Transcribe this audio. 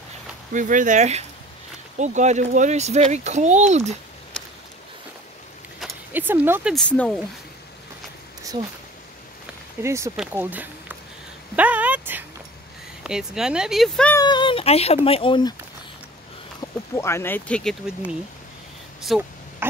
River there. Oh God, the water is very cold. It's a melted snow. So it is super cold. But it's gonna be fun. I have my own upuan. I take it with me. So I